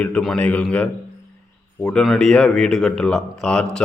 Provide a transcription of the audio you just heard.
வீட்டு மனைகள்ங்க. உடனடியாக வீடு கட்டலாம். தார்.